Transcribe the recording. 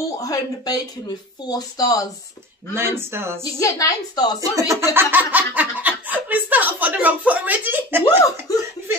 Brought home the bacon with 4 stars. 9 stars. Yeah, 9 stars. Sorry. We start off on the wrong foot already. Woo! You think